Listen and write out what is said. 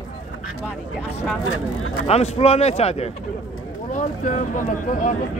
Var idi aşağı. Amış bunlar neçədir? Onlar.